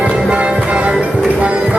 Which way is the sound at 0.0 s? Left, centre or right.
Centre.